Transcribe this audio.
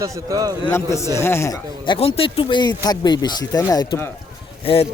নামতেছে, হ্যাঁ হ্যাঁ, এখন তো একটু এই থাকবেই বেশি, তাই না? একটু।